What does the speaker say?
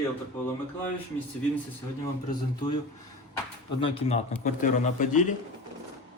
Ріелтор Павло Миколайович, в місті Вінниці. Сьогодні вам презентую однокімнатну квартиру на Поділлі.